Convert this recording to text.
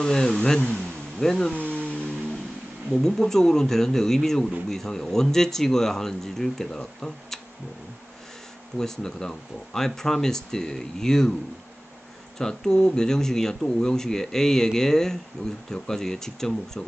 When. When은 뭐 문법적으로는 되는데 의미적으로 너무 이상해. 언제 찍어야 하는지를 깨달았다. 뭐 보겠습니다. 그 다음 거. I promised you. 자, 또 몇 형식이냐? 또 5형식의 A에게 여기서부터 여기까지 직접 목적어.